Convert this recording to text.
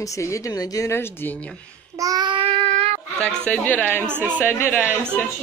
Все, едем на день рождения. Да. Так, собираемся, собираемся.